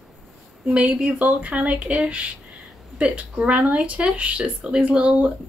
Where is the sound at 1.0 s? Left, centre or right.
Right.